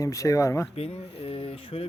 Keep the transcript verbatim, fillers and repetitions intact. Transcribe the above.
Bir şey var mı? Benim e, şöyle.